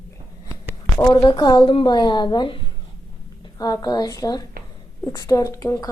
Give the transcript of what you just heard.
Orada kaldım bayağı ben. Arkadaşlar, 3-4 gün.